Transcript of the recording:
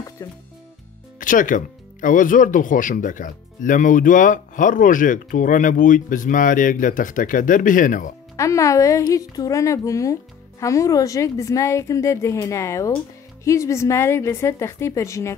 کوتم. کچەکەم، ئەوە زۆر دڵخۆشم دەکات. لەمەودوا هەر ڕۆژێک تووڕە نەبوویت بزمارێک لە تەختەکە دەربهێنەوە. ئەم ماوەیە هیچ تووڕە نەبووم و هەموو ڕۆژێک بزمارێکم دەردەهێنایەوە و هیچ بزمارێک لەسەر تەختەی پەرژینەکە.